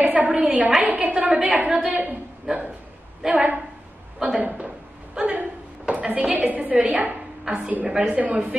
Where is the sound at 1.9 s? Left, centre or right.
Right.